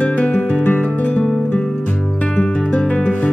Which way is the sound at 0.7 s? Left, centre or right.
Left.